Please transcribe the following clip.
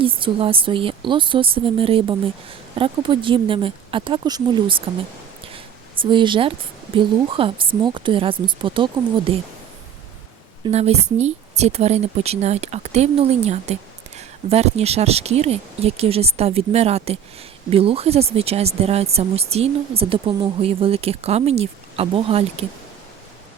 Ласує лососевими рибами, ракоподібними, а також молюсками. Своїх жертв білуха всмоктує разом з потоком води. Навесні ці тварини починають активно линяти. Верхній шар шкіри, який вже став відмирати, білухи зазвичай здирають самостійно за допомогою великих каменів або гальки.